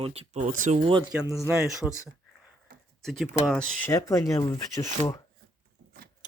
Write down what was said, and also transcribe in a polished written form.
Типу, оце от, я не знаю, що це. Це типа щеплення чи що.